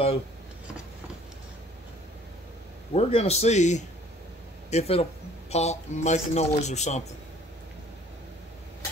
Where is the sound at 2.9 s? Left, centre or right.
Left.